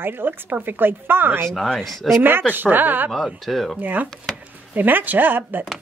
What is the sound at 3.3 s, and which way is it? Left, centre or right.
Speech, centre.